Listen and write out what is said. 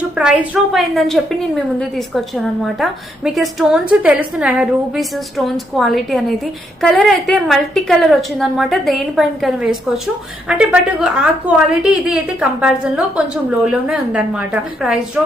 Price drop అయిందని చెప్పి నేను మీ ముందు తీసుకొచ్చాను అనమాట. మీకు స్టోన్స్ తెలుస్తున్నాయి, rubies stones quality అనేది. కలర్ అయితే మల్టీ కలర్ వచ్చిందనమాట, దేనిపైన వేసుకోవచ్చు అంటే. బట్ ఆ క్వాలిటీ ఇది అయితే కంపారిజన్ లో కొంచెం లోలోనే ఉందన్నమాట. Price drop.